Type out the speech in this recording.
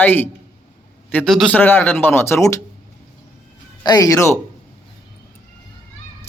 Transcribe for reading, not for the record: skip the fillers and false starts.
आई, ते तू दुसरं गार्डन बनवा. चल उठ. ऐ हिरो.